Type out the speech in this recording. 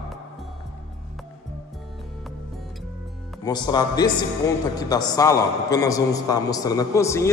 Mostrar desse ponto aqui da sala, ó, depois nós vamos estar mostrando a cozinha.